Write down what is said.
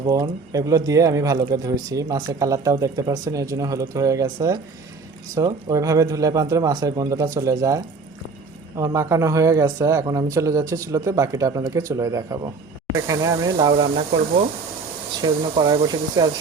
লবণ এগুলো দিয়ে আমি ভালো করে ধুইছি। মাছের কালারটাও দেখতে পাচ্ছেন, এর জন্য হলুদ হয়ে গেছে। সো ওইভাবে ধুলে মাত্র মাছের গন্ধটা চলে যায়। আমার মাখানো হয়ে গেছে, এখন আমি চলে যাচ্ছি চুলোতে, বাকিটা আপনাদেরকে চুলোয় দেখাবো। এখানে আমি লাউ রান্না করব, সেজন্য কড়াই বসে দিচ্ছি। আর